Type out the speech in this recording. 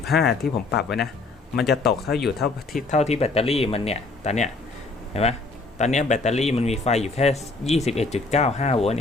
15 ที่ผมปรับไว้นะ มันจะตกเท่าอยู่เท่าที่แบตเตอรี่มันเนี่ย ตอนเนี้ย เห็นไหมตอนนี้แบตเตอรี่มันมีไฟอยู่แค่ 21.95 โวลต์